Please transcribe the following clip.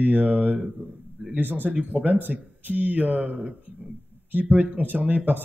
L'essentiel du problème, c'est qui peut être concerné par